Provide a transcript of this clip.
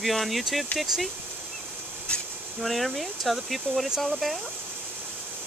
You on YouTube, Dixie? You want to interview? Tell the people what it's all about?